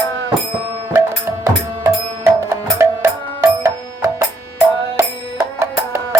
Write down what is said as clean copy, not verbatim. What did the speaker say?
Hare.